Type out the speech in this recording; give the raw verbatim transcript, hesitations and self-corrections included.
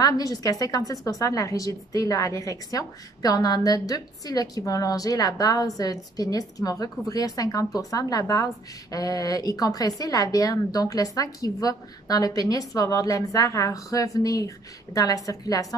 Amener jusqu'à cinquante-six pour cent de la rigidité là, à l'érection. Puis on en a deux petits là, qui vont longer la base euh, du pénis, qui vont recouvrir cinquante pour cent de la base euh, et compresser la veine. Donc le sang qui va dans le pénis va avoir de la misère à revenir dans la circulation.